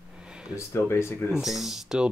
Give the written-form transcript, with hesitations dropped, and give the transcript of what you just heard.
Is still basically the same. Still.